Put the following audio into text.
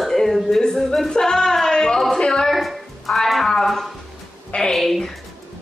And this is the time. Well, Taylor, I have egg.